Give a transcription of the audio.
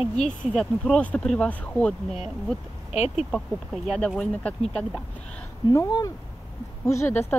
Ноге сидят, ну просто превосходные. Вот этой покупкой я довольна как никогда. Но уже достаточно.